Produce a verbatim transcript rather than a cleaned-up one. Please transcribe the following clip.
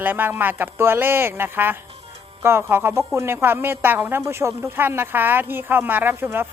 อะไรมากมายกับตัวเลขนะคะ ก็ขอขอบพระคุณในความเมตตาของท่านผู้ชมทุกท่านนะคะ ที่เข้ามารับชมรับ